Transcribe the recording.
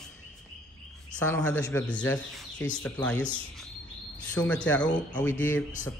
الصالون هذا شباب بزاف، فيه ست بلايص، السومه تاعو او يدير.